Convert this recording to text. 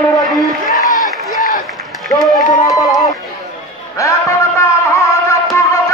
রাগীব। জনাব।